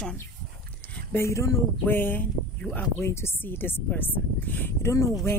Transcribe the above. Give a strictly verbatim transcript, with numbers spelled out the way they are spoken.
But you don't know when you are going to see this person. You don't know when.